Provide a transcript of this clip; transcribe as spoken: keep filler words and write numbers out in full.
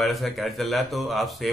Virus का कहर चल रहा है, तो आप सेफ।